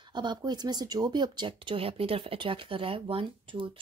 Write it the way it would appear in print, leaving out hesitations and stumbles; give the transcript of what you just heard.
अब आपको इसमें से जो भी ऑब्जेक्ट जो है अपनी तरफ अट्रैक्ट कर रहा है, 1 2।